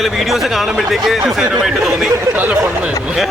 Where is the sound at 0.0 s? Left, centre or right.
Centre.